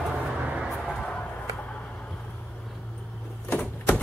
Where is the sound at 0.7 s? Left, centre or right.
Centre.